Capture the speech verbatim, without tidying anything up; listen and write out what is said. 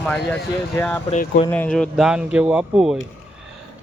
આવ્યા છીએ, જ્યાં આપણે કોઈને જો દાન કે એવું આપવું હોય.